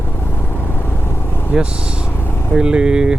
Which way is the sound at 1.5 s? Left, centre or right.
Centre.